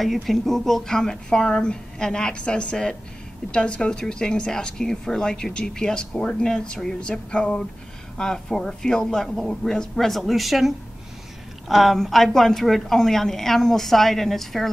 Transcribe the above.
You can Google Comet Farm and access it. It does go through things asking you for like your GPS coordinates or your zip code for field level resolution. I've gone through it only on the animal side, and it's fairly